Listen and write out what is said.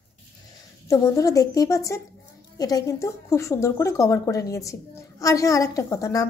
তো বন্ধুরা দেখতেই পাচ্ছেন, এটাই কিন্তু খুব সুন্দর করে কভার করে নিয়েছি। আর হ্যাঁ, আর একটা কথা, নাম।